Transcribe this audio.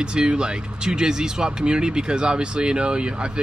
To like 2JZ swap community, because obviously, you know, I